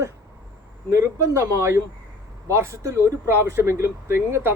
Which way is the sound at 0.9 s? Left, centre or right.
Right.